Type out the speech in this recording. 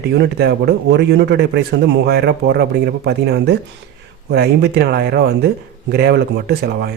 Unit தேவைப்படும். ஒரு யூனிட்டோடைய price வந்து 3000 ரூபா போடுறோம் அப்படிங்கிறப்ப பார்த்தீங்கன்னா வந்து ஒரு 54,000 ரூபா வந்து கிரேவலுக்கு மட்டும் செலவாயிரும்.